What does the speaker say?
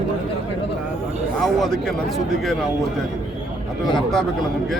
ನಾವು ಅದಕ್ಕೆ ನನ್ನ ಸುದ್ದಿಗೆ ನಾವು ಹೋಗ್ತಾ ಇದ್ದೀವಿ. ಅದ್ರಲ್ಲಿ ಅರ್ಥ ಆಗ್ಬೇಕಲ್ಲ ನಿಮಗೆ.